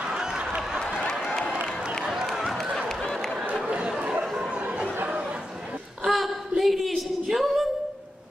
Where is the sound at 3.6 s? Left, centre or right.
Right.